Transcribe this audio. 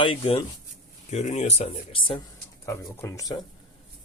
Yaygın görünüyor zannedersem. Tabii okunursa.